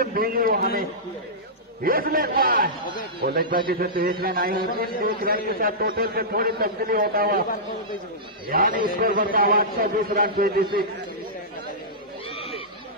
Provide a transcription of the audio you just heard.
भेंगी वो हमें इस लेग बाय और लेग बाय के चलते एक रन आई और इस एक रन के साथ टोटल से थोड़ी तब्दीली होता हुआ, यानी स्कोर बढ़ता हुआ 26 रन 26।